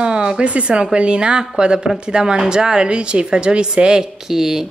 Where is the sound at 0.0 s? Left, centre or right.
Right.